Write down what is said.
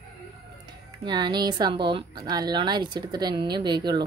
ഞാൻ ഈ സംഭവം നല്ലോണം അരിച്ചെടുത്തിട്ട് തന്നെ ഉപയോഗിക്കുള്ളൂ.